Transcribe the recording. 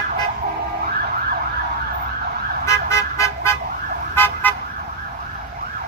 (no speech)